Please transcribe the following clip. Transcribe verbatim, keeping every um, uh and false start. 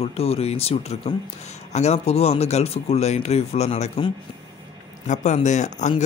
சொல்லிட்டு ஒரு இன்ஸ்டியூட் இருக்கும். அங்கே தான் பொதுவாக வந்து கல்ஃபுக்குள்ள இன்டர்வியூ ஃபுல்லாக நடக்கும். அப்போ அந்த அங்கே.